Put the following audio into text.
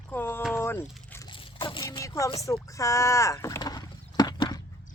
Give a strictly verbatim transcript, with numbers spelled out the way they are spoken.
คน โชคดีมีความสุขค่ะ